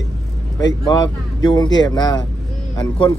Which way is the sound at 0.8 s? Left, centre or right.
Centre.